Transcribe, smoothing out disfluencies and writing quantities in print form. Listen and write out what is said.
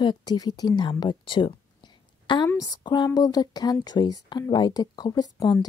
Activity number 2. Unscramble the countries and write the corresponding